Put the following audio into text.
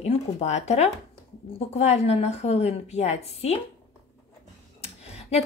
Інкубатора буквально на хвилин 5-7, для